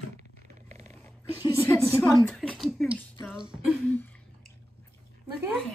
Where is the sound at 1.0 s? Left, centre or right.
Centre.